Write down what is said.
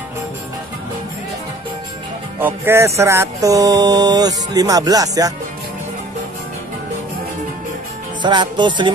Oke, 115 ya. 115.